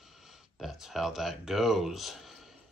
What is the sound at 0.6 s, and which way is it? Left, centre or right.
Speech, centre.